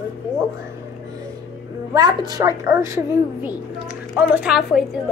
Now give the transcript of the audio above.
Cool. Rapid Strike Urshifu V. Almost halfway through the